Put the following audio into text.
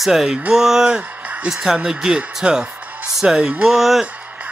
Say what? It's time to get tough. Say what?